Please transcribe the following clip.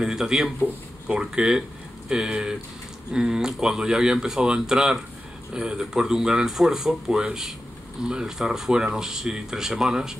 Necesita tiempo porque cuando ya había empezado a entrar después de un gran esfuerzo, pues el estar fuera no sé si 3 semanas.